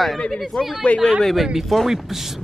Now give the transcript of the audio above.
Wait, before we, wait. Before we